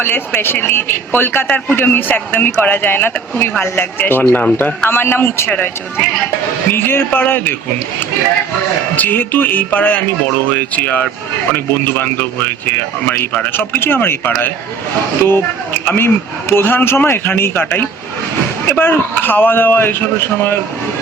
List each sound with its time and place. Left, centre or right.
0.0 s a man's voice: left
4.9 s a man's voice: left
5.5 s speech: left
6.7 s a man's voice: left
9.0 s a man's voice: left
13.1 s a man's voice: left